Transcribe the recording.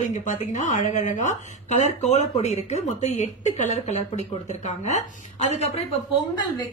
இங்க பாத்தீங்கன்னா அழகழகா கலர் கோலப்பொடி இருக்கு. மொத்தம் 8 கலர் கலர் பொடி கொடுத்திருக்காங்க. அதுக்கப்புறம் இப்ப பொங்கல்.